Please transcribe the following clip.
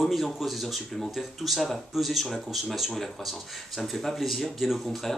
Remise en cause des heures supplémentaires, tout ça va peser sur la consommation et la croissance. Ça ne me fait pas plaisir, bien au contraire.